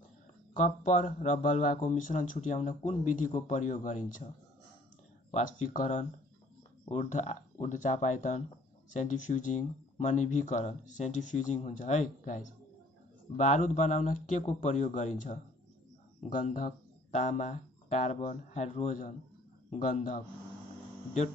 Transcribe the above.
Copper र बलुवाको मिश्रण छुट्याउन कुन विधिको प्रयोग गरिन्छ? वाष्पीकरण, ऊर्ध्वचापायतन, सेन्ट्रिफ्युजिङ, मनिभीकरण। सेन्ट्रिफ्युजिङ हुन्छ है गाइज। बारुद बनाउन के को प्रयोग गरिन्छ? गन्धक, तामा, कार्बन, हाइड्रोजन। गन्धक।